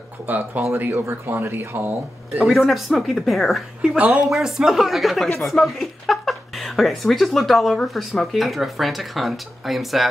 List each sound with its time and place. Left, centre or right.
0.3 s speech: right
2.4 s speech: centre
3.8 s speech: centre